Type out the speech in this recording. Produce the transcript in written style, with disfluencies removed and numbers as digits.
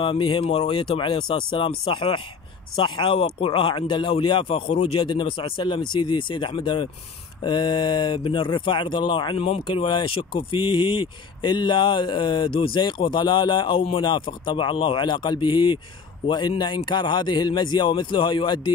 أمامهم ورؤيتهم عليه الصلاة والسلام صح وقوعها عند الأولياء، فخروج يد النبي صلى الله عليه وسلم سيدي سيد أحمد بن الرفاعي رضي الله عنه ممكن ولا يشك فيه إلا ذو زيق وضلالة أو منافق طبع الله على قلبه. وإن إنكار هذه المزية ومثلها يؤدي.